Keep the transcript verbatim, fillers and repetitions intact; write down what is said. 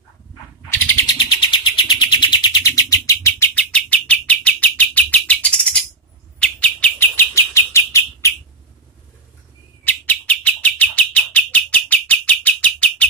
(no speech)